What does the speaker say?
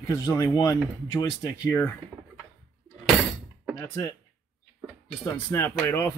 Because there's only one joystick here. That's it. Just unsnap right off.